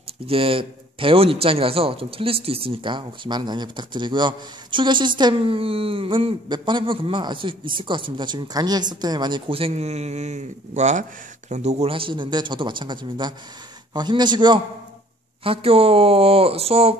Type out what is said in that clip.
이게 배운 입장이라서 좀 틀릴 수도 있으니까 혹시 많은 양해 부탁드리고요. 출결 시스템은 몇 번 해보면 금방 알 수 있을 것 같습니다. 지금 강의계획서 때문에 많이 고생과 그런 노고를 하시는데 저도 마찬가지입니다. 힘내시고요. 학교 수업.